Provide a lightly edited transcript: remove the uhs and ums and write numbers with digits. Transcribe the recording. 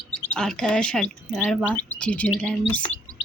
Arkadaşlar galiba civcivlerimiz.